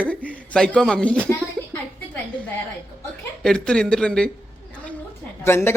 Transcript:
Psycho mummy. ഞങ്ങൾ അടുത്ത trend വേറെ ആയിരിക്കും. ഓക്കെ. എടുത്തൊരു എന്ത് ട്രെൻഡ്? നമ്മൾ ന്യൂ ട്രെൻഡ്. ട്രെൻഡൊക്കെ.